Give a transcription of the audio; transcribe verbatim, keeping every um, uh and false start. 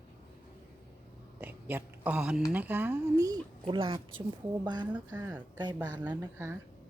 แตกยอดอ่อนนะคะ นี่กุหลาบชมพูบานแล้วค่ะ ใกล้บานแล้วนะคะ